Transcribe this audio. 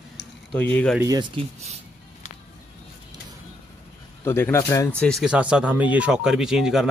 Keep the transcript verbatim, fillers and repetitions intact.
तो ये गाड़ी है इसकी। तो देखना फ्रेंड्स, इसके साथ साथ हमें ये शॉकर भी चेंज करना।